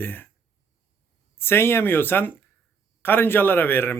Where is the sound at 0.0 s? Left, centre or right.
Left.